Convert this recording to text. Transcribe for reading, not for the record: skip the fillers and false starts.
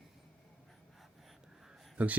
당시.